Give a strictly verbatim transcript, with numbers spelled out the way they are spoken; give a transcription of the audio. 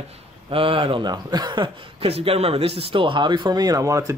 Uh, I don't know. Because you've got to remember, this is still a hobby for me, and I want it to